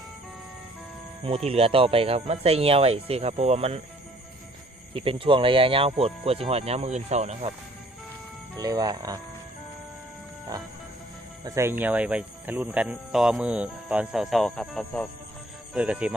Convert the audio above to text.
หมู่ที่เหลือต่อไปครับ มันใส่เหยื่อไว้ซื่อครับ เพราะว่ามันสิเป็นช่วงระยะยาวโพด กว่าสิฮอดยามมื้ออื่นเช้านะครับ ก็เลยว่ามาใส่เหยื่อไว้ ไว้ทะลุ้นกันต่อมื้อตอนเช้าๆ ครับ ตอนเช้าเพิ่นก็สิมา